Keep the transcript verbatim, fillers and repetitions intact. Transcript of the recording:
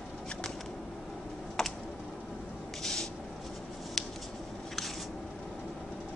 (no speech)